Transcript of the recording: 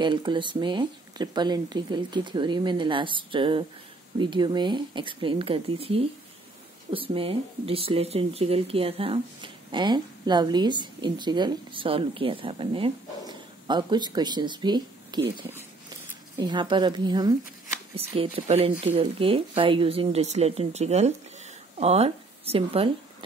Calculus में triple integral की theory मैंने लास्ट वीडियो में एक्सप्लेन कर दी थी। उसमें डिरिचलेट इंटीग्रल किया था and Liouville's integral solve किया था अपन ने और कुछ क्वेश्चंस भी किए थे। यहाँ पर अभी हम इसके ट्रिपल इंटीग्रल के by using Dirichlet integral और सिंपल।